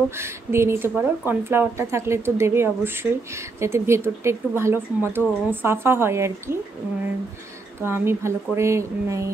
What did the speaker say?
দিয়ে নিতে পারো। কর্নফ্লাওয়ারটা থাকলে তো দেবে অবশ্যই, যাতে ভেতরটা একটু ভালো মতো ফাফা হয় আর কি। তো আমি ভালো করে।